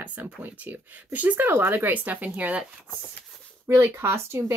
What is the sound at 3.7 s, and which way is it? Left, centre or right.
Speech, right.